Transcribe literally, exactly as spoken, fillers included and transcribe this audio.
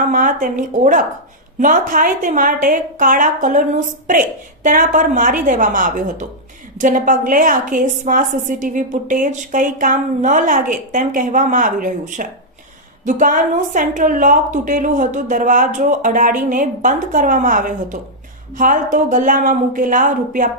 તેમની ઓળખ ન થાય તે માટે કાળા કલરનું સ્પ્રે તેના પર મારી દેવામાં આવ્યો હતો, જેને પગલે આ કેસમાં સીસીટીવી ફૂટેજ કંઈ કામ ન લાગે તેમ કહેવામાં આવી રહ્યું છે. દુકાનનું સેન્ટ્રલ લોક તૂટેલું હતું, દરવાજો અડાડીને બંધ કરવામાં આવ્યો હતો. હાલ તો ગલ્લામાં મૂકેલા રૂપિયા.